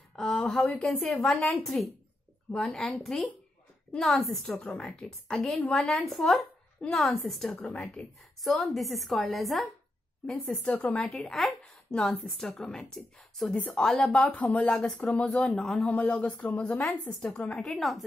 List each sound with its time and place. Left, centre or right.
0.1 s a sound: centre
0.6 s speech: centre
1.1 s speech: centre
7.7 s speech: centre
8.4 s speech: centre
10.4 s a woman's voice: centre
11.1 s speech: centre
15.9 s a woman's voice: centre
17.4 s speech: centre